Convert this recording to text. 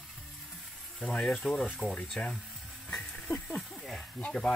Dem har jeg stået og skåret i tern. Ja, de skal bare.